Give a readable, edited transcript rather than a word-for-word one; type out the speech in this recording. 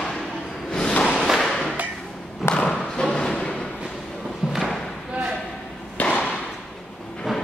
Good.